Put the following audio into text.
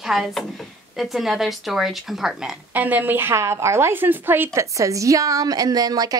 Because it's another storage compartment. And then we have our license plate that says Yum, and then like I